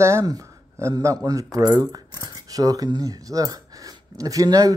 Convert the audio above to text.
Them, and that one's Grogue. So I can use that. If you know